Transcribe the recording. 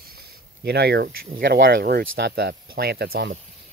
You know, you got to water the roots, not the plant that's on the